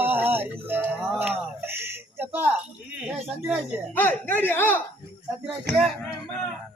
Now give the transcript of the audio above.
இல்ல. எப்பா, ஏய் சத்யராஜ். ஏய், என்னடியா? சத்யராஜ்.